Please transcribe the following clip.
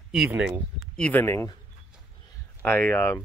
Evening. I